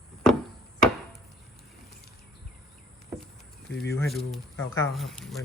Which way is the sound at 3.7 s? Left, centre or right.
Left.